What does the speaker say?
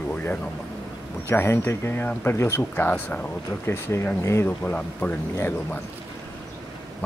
Gobierno, mano. Mucha gente que han perdido sus casas, otros que se han ido por el miedo, mano.